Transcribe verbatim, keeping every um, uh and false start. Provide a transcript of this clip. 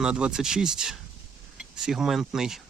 На двадцять шість сегментний.